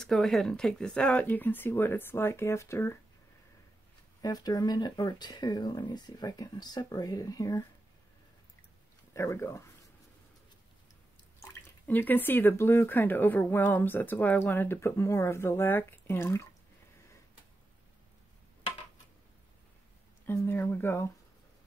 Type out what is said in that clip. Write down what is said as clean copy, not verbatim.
Go ahead and take this out. You can see what it's like after a minute or two. Let me see if I can separate it here. There we go. And you can see the blue kind of overwhelms. That's why I wanted to put more of the lac in. And there we go.